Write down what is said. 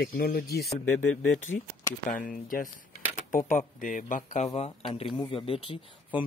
Technologies battery, you can just pop up the back cover and remove your battery. From